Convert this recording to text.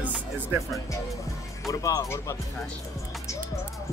Is different. What about the fashion?